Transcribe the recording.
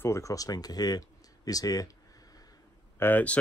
For the crosslinker here is here. So